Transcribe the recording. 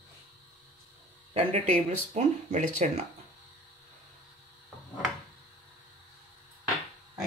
2 table spoon വെളിച്ചെണ്ണ.